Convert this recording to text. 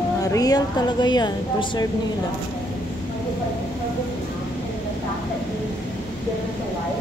Mga real talaga yan. Preserve nila.